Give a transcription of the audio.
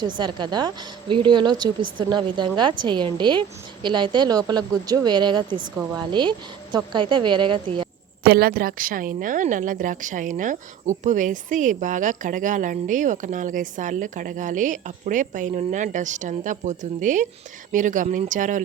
చూసారు కదా, వీడియోలో చూపిస్తున్న విధంగా చేయండి. ఇలా అయితే లోపల గుజ్జు వేరేగా తీసుకోవాలి, తొక్క అయితే వేరేగా తీయాలి. తెల్ల ద్రాక్ష అయినా నల్ల ద్రాక్ష అయినా ఉప్పు వేసి బాగా కడగాలండి. ఒక 4-5 సార్లు కడగాలి, అప్పుడే పైనున్న డస్ట్ అంతా పోతుంది. మీరు గమనించారో.